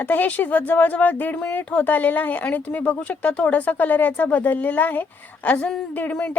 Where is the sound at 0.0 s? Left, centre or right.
Left.